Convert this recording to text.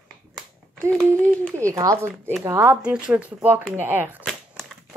Ik haat dit soort verpakkingen echt.